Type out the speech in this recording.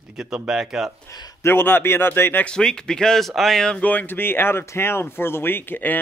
to get them back up. There will not be an update next week because I am going to be out of town for the week.